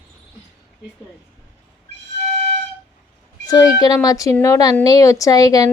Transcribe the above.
So ఇక్కడ మా చిన్నోడు అన్నీ వచ్చాయి కానీ.